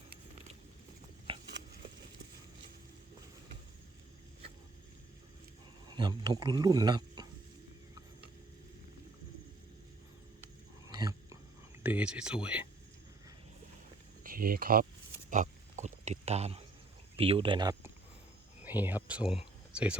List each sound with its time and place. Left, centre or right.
6.0 s speech: centre
10.9 s dog: centre
11.8 s speech: centre
14.3 s speech: right
15.3 s a sound: centre
17.2 s speech: centre